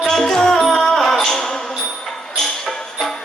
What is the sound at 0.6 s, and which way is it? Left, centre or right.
Music, centre.